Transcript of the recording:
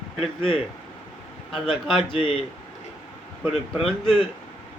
எடுத்து அந்த காட்சி ஒரு பிரெஞ்சு.